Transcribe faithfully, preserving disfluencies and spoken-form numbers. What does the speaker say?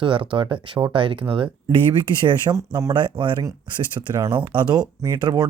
എർത്തുമായിട്ട് ഷോർട്ടായിരിക്കുന്നത് D ബിക്ക് ശേഷം നമ്മുടെ വയറിംഗ് സിസ്റ്റത്തിലാണോ അതോ മീറ്റർ ബോർഡ്.